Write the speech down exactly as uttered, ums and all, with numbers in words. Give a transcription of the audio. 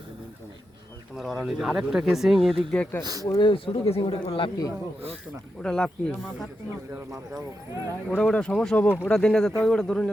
আরেকটা কেসিং এদিক দিয়ে একটা, ওই ছোটো কেসিং, ওটা লাভ কি? ওটা লাভ কি? ওটা ওটা সমস্যা হবো, ওটা দিন না যেতে হবে, ওটা ধরুন।